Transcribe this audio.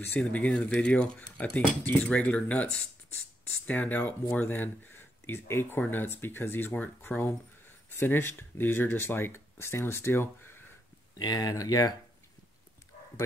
You see in the beginning of the video, I think these regular nuts stand out more than these Acorn nuts because these weren't chrome finished. These are just like stainless steel. And yeah, but.